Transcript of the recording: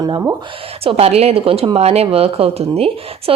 ఉన్నాము. సో పర్లేదు, కొంచెం బాగానే వర్క్ అవుతుంది. సో.